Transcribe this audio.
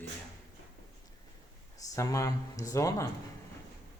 Сама зона.